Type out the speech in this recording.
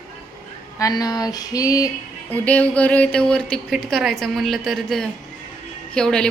आणि ही देवघर इथं वरती फिट करायचं म्हणलं तर एवढ्याले.